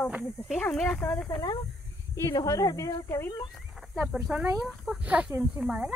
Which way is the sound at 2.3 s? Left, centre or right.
Left.